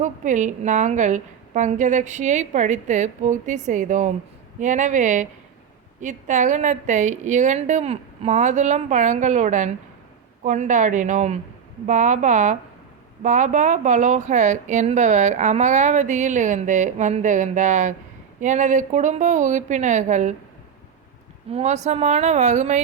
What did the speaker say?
வகுப்பில் நாங்கள் பஞ்சதக்ஷியை படித்து பூர்த்தி செய்தோம். எனவே இத்தருணத்தை 2 மாதுளம் பழங்களுடன் கொண்டாடினோம். பாபா பலோகர் என்பவர் அமராவதியிலிருந்து வந்திருந்தார். எனது குடும்ப உறுப்பினர்கள் மோசமான வறுமை.